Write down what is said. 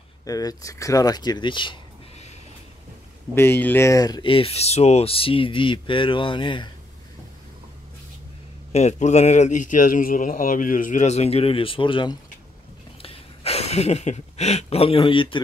Evet, kırarak girdik. Beyler, FSO, CD, pervane. Evet, buradan herhalde ihtiyacımız olanı alabiliyoruz. Birazdan görevliye soracağım. Kamyonu getir.